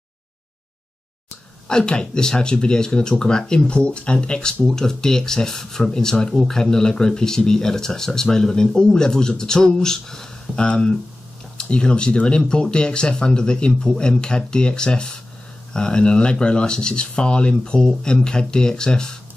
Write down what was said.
Okay, this how-to video is going to talk about import and export of DXF from inside OrCAD and Allegro PCB Editor. So it's available in all levels of the tools. You can obviously do an import DXF under the import MCAD DXF, and an Allegro license it's file import MCAD DXF.